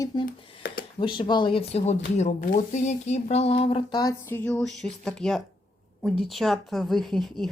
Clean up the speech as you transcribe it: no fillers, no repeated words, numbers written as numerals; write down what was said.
Вишивала я всього дві роботи, які брала в ротацію. Щось так я у дівчат в їхніх.